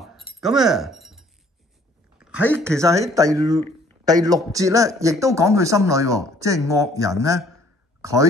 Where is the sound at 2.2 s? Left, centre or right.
Centre.